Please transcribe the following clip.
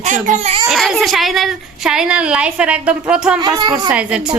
ছবি। এটা হচ্ছে শাহিনার লাইফের একদম প্রথম পাসপোর্ট সাইজের ছবি।